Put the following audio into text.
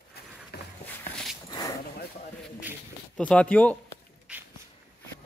तो साथियों।